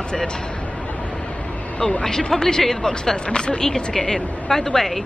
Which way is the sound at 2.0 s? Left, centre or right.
Centre.